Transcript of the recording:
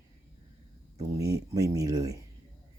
ตรงนี้ไม่มีเลย